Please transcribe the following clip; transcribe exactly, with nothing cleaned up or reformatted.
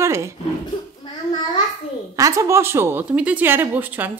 করে। আচ্ছা বসো, তুমি তো চেয়ারে বসছো, আমি।